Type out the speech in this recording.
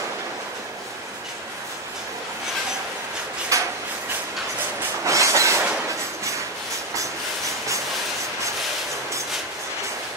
(no speech)